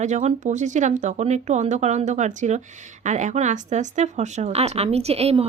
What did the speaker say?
যখন পৌঁছেছিলাম তখন একটু অন্ধকার অন্ধকার ছিল, আর এখন আস্তে আস্তে ফর্সা হচ্ছে। আর আমি যে এই